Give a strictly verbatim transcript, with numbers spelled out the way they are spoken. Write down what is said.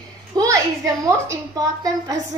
Who is the most important person?